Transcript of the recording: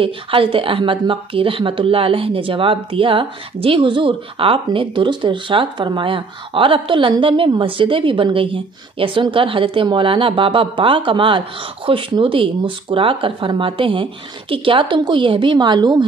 हज़रत अहमद मक्की रहमतुल्लाह अलैह ने जवाब दिया, जी हुजूर, आपने दुरुस्त इरशाद फरमाया और अब तो लंदन में मस्जिदें भी बन गई हैं। यह सुनकर हज़रत मौलाना बाबा बा कमाल खुशनुदी मुस्कुरा कर फरमाते हैं कि क्या तुमको यह भी मालूम